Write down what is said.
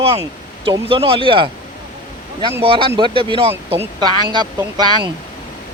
น้องจมซะนอเรือ ยังบ่ท่านเบิดเด้อพี่น้องตรงกลางครับ ตรงกลาง